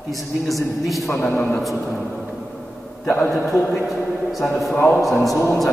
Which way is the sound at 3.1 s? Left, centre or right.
Left.